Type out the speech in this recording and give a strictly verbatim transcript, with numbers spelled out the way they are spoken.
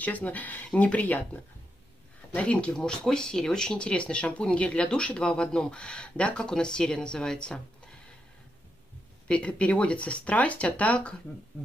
Честно, неприятно. Новинки в мужской серии. Очень интересный шампунь, гель для душа два в одном. Да, как у нас серия называется? Переводится «Страсть», а так.